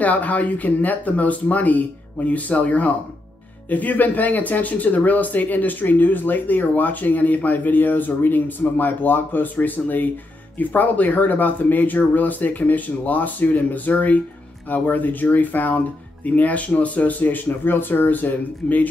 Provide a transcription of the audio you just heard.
Out how you can net the most money when you sell your home. If you've been paying attention to the real estate industry news lately or watching any of my videos or reading some of my blog posts recently, you've probably heard about the major real estate commission lawsuit in Missouri, where the jury found the National Association of Realtors and major